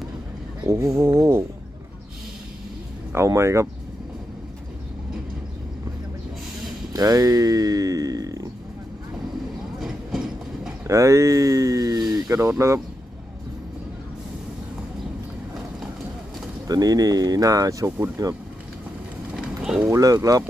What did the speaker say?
โอ้โห เอาใหม่ครับ เฮ้ย เฮ้ย กระโดดแล้วครับ ตัวนี้นี่หน้าโชกุนครับ โอ้เลิกแล้วครับ